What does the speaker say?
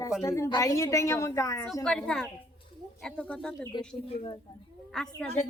ভাইয়ে টাইয়ে আমার গায়ে চুপ করে থাক, এত কথা তো বেশি। আচ্ছা।